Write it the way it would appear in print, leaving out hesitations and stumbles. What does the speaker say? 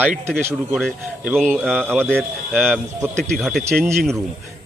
Light থেকে শুরু করে এবং আমাদের প্রত্যেকটি ঘাটে চেঞ্জিং রুম।